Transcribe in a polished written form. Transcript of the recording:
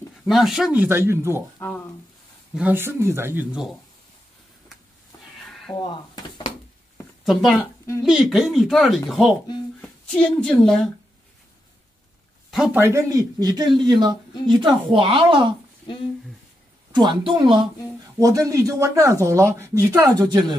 拿身体在运作。啊。你看身体在运作。哇。怎么办？力给你这儿了以后，肩进来，他把这力，你这力呢？你这滑了，转动了，我这力就往这儿走了，你这儿就进来了。